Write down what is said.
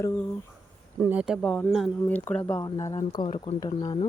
నేనైతే బాగున్నాను, మీరు కూడా బాగుండాలని కోరుకుంటున్నాను.